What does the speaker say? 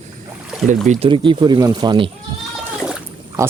এটার ভিতরে কি পরিমাণ পানি।